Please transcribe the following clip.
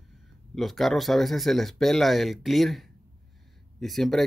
Los carros a veces se les pela el clear y siempre hay